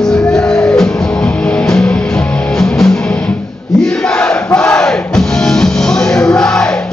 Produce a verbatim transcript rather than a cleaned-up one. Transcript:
Today. You gotta fight for your right.